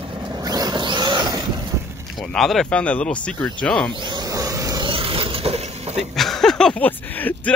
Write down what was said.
Well, now that I found that little secret jump, I think, did